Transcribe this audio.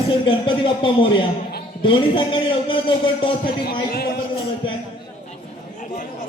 गणपती बाप्पा मोरया. दोन्ही संघांनी लवकरात लवकर टॉस साठी माहिती संपर्क साधायचा आहे.